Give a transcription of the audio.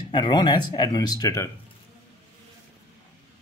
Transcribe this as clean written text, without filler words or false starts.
and run as administrator.